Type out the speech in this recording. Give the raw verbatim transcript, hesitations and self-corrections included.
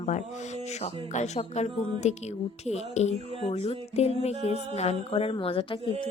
সকাল সকাল ঘুম থেকে উঠে এই হলুদ তেল মেখে স্নান করার মজাটা কিন্তু।